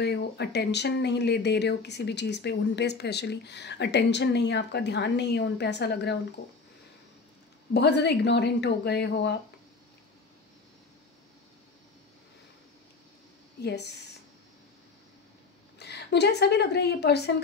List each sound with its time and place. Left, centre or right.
0.0 s speech: left
7.7 s speech: left
13.6 s speech: left
15.8 s a woman's voice: left